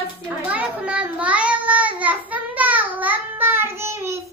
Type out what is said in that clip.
Абай Құнанбайұлы, жасымда ғылым бар.